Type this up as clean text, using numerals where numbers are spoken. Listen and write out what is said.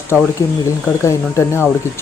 ఆవిడకి మిగిలిన కాడికి అయిన ఉంటే ఆవిడకి.